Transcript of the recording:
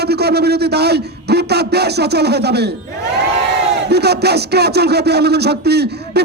কর্মবিরতি দেয়, গোটা দেশ অচল হয়ে যাবে। গোটা দেশকে অচল করে দেওয়ার মতন শক্তি।